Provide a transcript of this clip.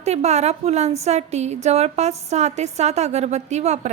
ते 12 फुलांसाठी जवळपास 6 ते 7 अगरबत्ती वापरायची.